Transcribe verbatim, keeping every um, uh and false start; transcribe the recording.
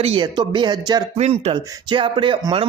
કરીએ તો બે હજાર ક્વિન્ટલ, જે આપણે મણ.